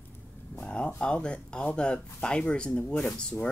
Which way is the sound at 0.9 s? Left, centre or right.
Centre.